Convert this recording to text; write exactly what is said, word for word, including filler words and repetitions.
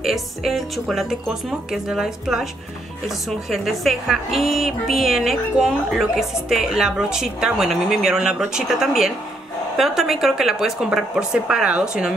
Es el chocolate Cosmo, que es de la Splash. Este es un gel de ceja y viene con lo que es este, la brochita. Bueno, a mí me enviaron la brochita también, pero también creo que la puedes comprar por separado, si no me